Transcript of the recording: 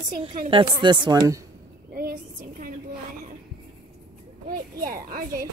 That's this one. No, he has the same kind of blue I have. Wait, yeah, RJ.